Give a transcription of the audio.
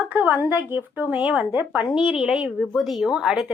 நமக்கு வந்த கிஃப்ட்டுமே வந்து பன்னீர் இலை விபூதியும் அடுத்து.